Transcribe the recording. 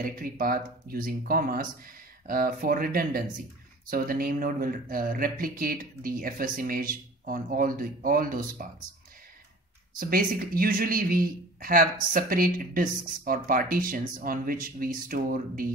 Directory path using commas for redundancy. So the NameNode will replicate the FS image on all those paths. So basically, usually we have separate disks or partitions on which we store the